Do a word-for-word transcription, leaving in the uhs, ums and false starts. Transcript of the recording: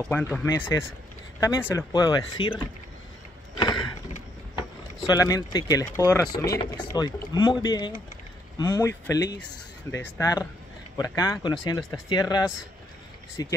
Cuántos meses, también se los puedo decir. Solamente que les puedo resumir que estoy muy bien, muy feliz de estar por acá conociendo estas tierras. Si